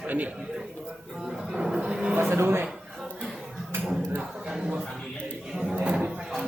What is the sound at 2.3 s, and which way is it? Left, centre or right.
Speech, right.